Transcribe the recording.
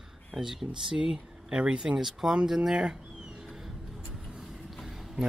As you can see, everything is plumbed in there.